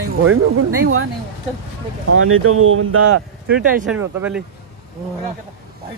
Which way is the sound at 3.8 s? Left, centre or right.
Centre.